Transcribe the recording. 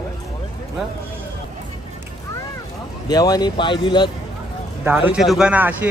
हा? देवाने पाय दिलं. दारूची दुकानं अशी.